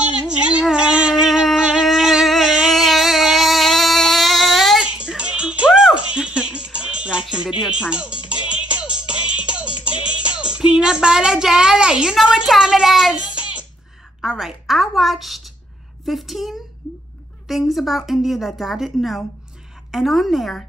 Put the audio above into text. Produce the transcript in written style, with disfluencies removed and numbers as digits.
Woo! Reaction video time. Peanut butter jelly. You know what time it is. All right, I watched 15 things about India that I didn't know. And on there,